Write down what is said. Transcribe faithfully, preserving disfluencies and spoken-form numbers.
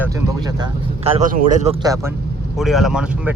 तुम्ही बघू शकता, कालपासून उड्याच बघतोय आपण. उडीवाला माणूस पण भेट.